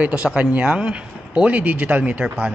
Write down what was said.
Ito sa kanyang poly digital meter panel.